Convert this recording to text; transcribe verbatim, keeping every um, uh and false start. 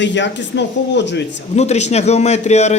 Якісно охолоджується. Внутрішня геометрія.